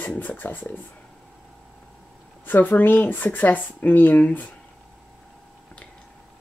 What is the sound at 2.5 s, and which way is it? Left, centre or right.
Speech, left.